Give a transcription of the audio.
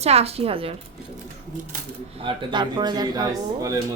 80,000। আরেকটা তারপরে দেখাবো।